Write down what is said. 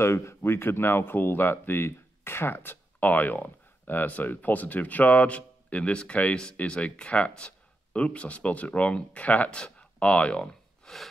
So we could now call that the cation. So positive charge in this case is a cat, oops, I spelt it wrong, cation.